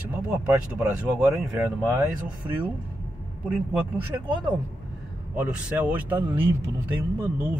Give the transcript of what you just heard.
Uma boa parte do Brasil agora é inverno, mas o frio por enquanto não chegou não. Olha, o céu hoje tá limpo, não tem uma nuvem.